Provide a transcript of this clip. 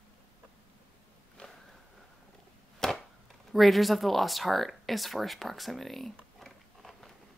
Raiders of the Lost Heart is forced proximity.